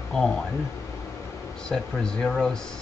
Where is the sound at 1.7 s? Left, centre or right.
Centre.